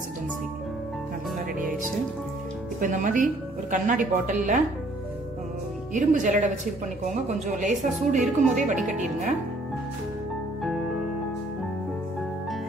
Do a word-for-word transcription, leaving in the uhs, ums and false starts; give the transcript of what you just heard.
Consistency நல்லா ready ஆயிடுச்சு. இப்போ இந்த மாதிரி ஒரு கண்ணாடி பாட்டிலில் இரும்பு ஜல்லடை வச்சு இது பண்ணிக்கோங்க. கொஞ்சம் லேசாக சூடு இருக்கும் போதே வடிகட்டிடுங்க.